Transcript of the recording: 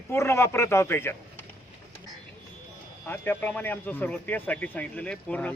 पूर्ण वापरत आहोत याच्यात. हा, त्याप्रमाणे आमचं सर्व त्यासाठी सांगितलेलं आहे पूर्ण.